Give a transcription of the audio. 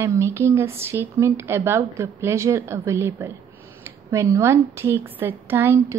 Making a statement about the pleasure available when one takes the time to